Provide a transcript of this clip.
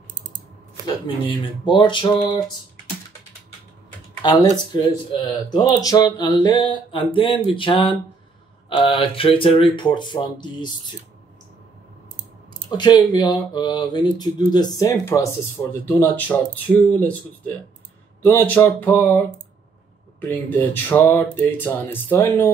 Let me name it bar chart. And let's create a donut chart, and then we can create a report from these two. Okay, we need to do the same process for the donut chart too. Let's go to the donut chart part, bring the chart data and style node.